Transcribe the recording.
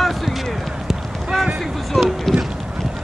Kruising, here. Kruising verzorgen.